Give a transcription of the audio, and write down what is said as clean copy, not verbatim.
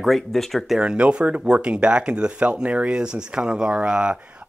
Great district there in Milford, working back into the Felton areas. It's kind of our